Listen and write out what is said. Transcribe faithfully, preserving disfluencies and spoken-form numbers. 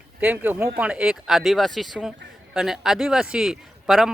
કેમ કે હું પણ એક આદિવાસી છું અને આદિવાસી પરમ.